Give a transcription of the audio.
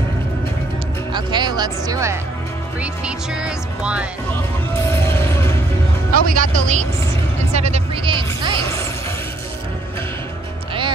Okay, let's do it. Free features 1. Oh, we got the links instead of the free games. Nice. There.